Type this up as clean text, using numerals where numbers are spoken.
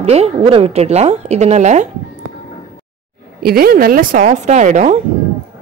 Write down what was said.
அப்படியே ஊற விட்டுடலாம். இதனால் இது நல்லா சாஃப்டாக ஆகிடும்.